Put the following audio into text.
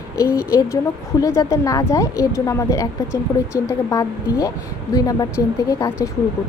এর জন্য খুলে যাতে না যায় এর জন্য আমাদের একটা চেন করে ওই চেনটাকে বাদ দিয়ে 2 নাম্বার চেন থেকে কাজটা শুরু করতে।